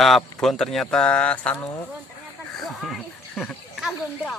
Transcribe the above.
Babon ternyata sanuk. Ternyata guys. Gondrong.